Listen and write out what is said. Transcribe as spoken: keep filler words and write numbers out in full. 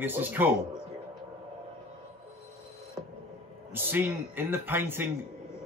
This is cool. Seen in the painting.